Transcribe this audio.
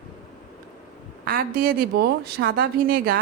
আর দিয়ে দিব সাদা ভিনেগার।